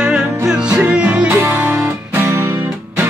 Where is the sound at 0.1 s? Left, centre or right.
Centre.